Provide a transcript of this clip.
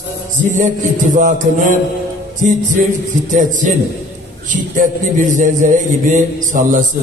Zillet ittifakını titretsin, şiddetli bir zelzele gibi sallasın.